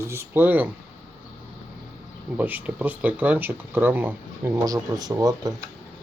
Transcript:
З дисплеєм. Бачите, просто екранчик окремо, він може працювати.